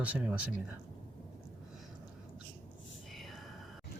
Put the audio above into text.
섬에 왔습니다.